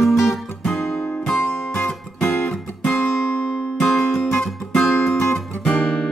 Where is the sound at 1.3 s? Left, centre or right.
Left.